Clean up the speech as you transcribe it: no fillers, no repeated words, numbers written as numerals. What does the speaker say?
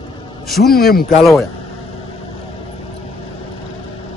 Su ninnu ye mun k'a la o ya?